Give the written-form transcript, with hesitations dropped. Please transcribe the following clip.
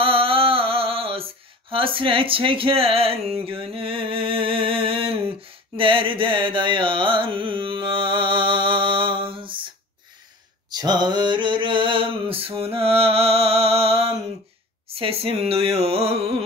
Hasret çeken gönül derde dayanmaz. Çağırırım sunam, sesim duyulmaz.